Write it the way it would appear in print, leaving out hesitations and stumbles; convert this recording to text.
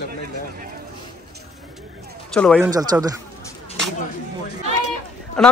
चलो भाई, हून चलचै उद्धर।